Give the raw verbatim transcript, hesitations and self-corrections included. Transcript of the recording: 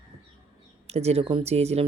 তা যেরকম চেয়েছিলাম।